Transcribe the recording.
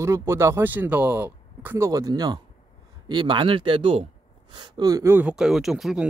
무릎보다 훨씬 더 큰 거거든요. 이 마늘대도 여기 볼까요? 좀 굵은.